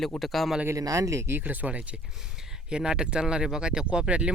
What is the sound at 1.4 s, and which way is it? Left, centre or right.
Speech, right.